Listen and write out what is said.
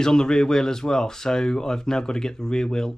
Is on the rear wheel as well, so I've now got to get the rear wheel